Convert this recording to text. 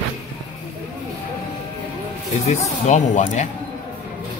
Is this normal one, yeah?